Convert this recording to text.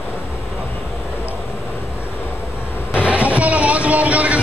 పుప్పాల వాసుబాబు గారికి.